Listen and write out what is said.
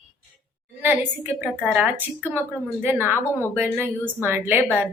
ನನ್ನ ಅನಿಸಿಕೆ ಪ್ರಕಾರ ಚಿಕ್ಕ ಮಕ್ಕಳ ಮುಂದೆ ನಾವು ಮೊಬೈಲ್ನ ಯೂಸ್ ಮಾಡಲೇಬಾರ್ದು.